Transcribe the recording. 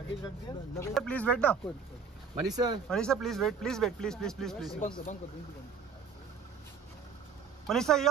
Please wait ना। Manish sir. Manish sir, please wait, please wait, please please please please. Manisha.